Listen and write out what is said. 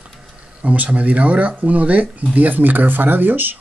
Vamos a medir ahora uno de 10 microfaradios.